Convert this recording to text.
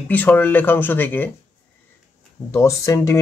সরলরেখাংশ থেকে 10 সেন্টিমিটার।